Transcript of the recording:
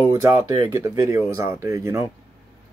Out there, get the videos out there, you know.